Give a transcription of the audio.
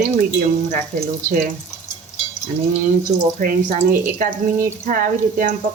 Medium રાખેલું છે. અને જુઓ ફ્રેન્ડ્સ, આને એકાદ મિનિટ થાય આવી રીતે આમ.